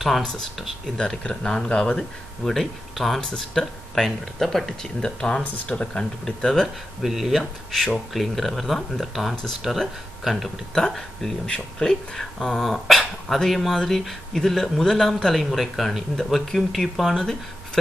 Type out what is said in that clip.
Transistor. இந்த இருக்கிற நான்காவது விடை டிரான்சிஸ்டர் பயன்படுத்தப்பட்டுச்சு. இந்த டிரான்சிஸ்டரை கண்டுபிடித்தவர் வில்லியம் ஷோக்லிங்கிறவர் தான் இந்த டிரான்சிஸ்டரை கண்டுபிடித்தார், வில்லியம் ஷோக்லி. அதே மாதிரி இதில் முதலாம் தலைமுறை கணனி இந்த வெக்யூம் டியூப்பானது.